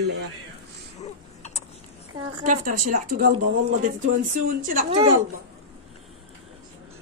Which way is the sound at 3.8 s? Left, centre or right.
Right.